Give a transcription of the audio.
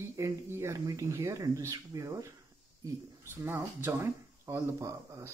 E and E are meeting here, and this should be our E. So now join all the